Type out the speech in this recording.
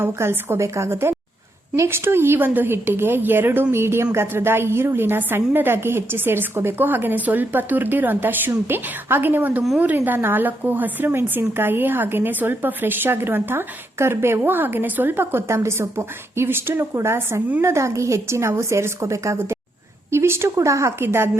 ನಾವು ಕಲಿಸ್ಕೋಬೇಕಾಗುತ್ತೆ. ನೆಕ್ಸ್ಟು ಈ ಒಂದು ಹಿಟ್ಟಿಗೆ 2 ಮೀಡಿಯಂ ಗಾತ್ರದ ಈರುಳ್ಳಿನ ಸಣ್ಣದಾಗಿ ಹೆಚ್ಚಿ ಸೇರಿಸ್ಕೋಬೇಕು. ಹಾಗೆಯೇ ಸ್ವಲ್ಪ ತುರಿದಿರುವಂಥ ಶುಂಠಿ, ಹಾಗೆಯೇ ಒಂದು 3ರಿಂದ 4 ಹಸಿರು ಮೆಣಸಿನಕಾಯಿ, ಹಾಗೆಯೇ ಸ್ವಲ್ಪ ಫ್ರೆಶ್ ಆಗಿರುವಂಥ ಕರಿಬೇವು, ಹಾಗೆಯೇ ಸ್ವಲ್ಪ ಕೊತ್ತಂಬರಿ ಸೊಪ್ಪು, ಇವಿಷ್ಟನ್ನು ಕೂಡ ಸಣ್ಣದಾಗಿ ಹೆಚ್ಚಿ ನಾವು ಸೇರಿಸ್ಕೋಬೇಕಾಗುತ್ತೆ. ಇವಿಷ್ಟು ಕೂಡ ಹಾಕಿದ್ದಾದ್ಮೇಲೆ.